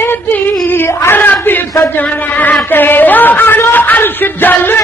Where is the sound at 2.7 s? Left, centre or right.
Left.